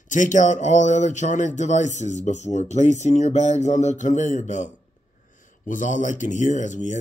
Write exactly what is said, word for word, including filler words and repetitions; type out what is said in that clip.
Take out all electronic devices before placing your bags on the conveyor belt, was all I can hear as we